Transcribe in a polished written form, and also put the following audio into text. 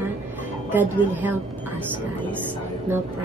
God will help us, guys. No problem.